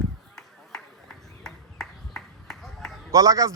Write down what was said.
কলা গাছ।